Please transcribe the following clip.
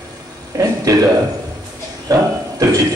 དེ་ལྟར་ད་སྟབས་གཅིག།